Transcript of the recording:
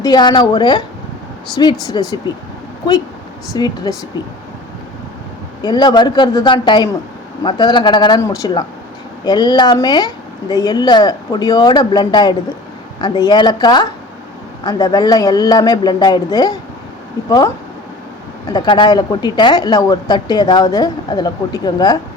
ஹெல்த்தியான ஒரு sweets recipe, quick sweet recipe. எல்லாம் வறுக்கிறது தான் டைமு, மற்றதெல்லாம் கடகடன்னு முடிச்சிடலாம். எல்லாமே இந்த எள்ளை பொடியோடு பிளெண்ட் ஆகிடுது. அந்த ஏலக்காய், அந்த வெல்லம் எல்லாமே பிளெண்ட் ஆகிடுது. இப்போது அந்த கடாயில் கொட்டிட்டேன். இல்லை ஒரு தட்டு ஏதாவது அதில் கொட்டிக்கோங்க.